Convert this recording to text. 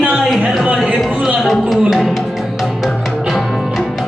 নাই হেরবার একুল আর অকুল।